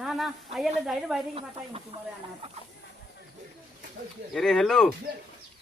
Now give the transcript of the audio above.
না, না, আইয়ালে ডাইরেক্ট বাইরে কি পাঠাই তোমারে আনার। এরে, হ্যালো।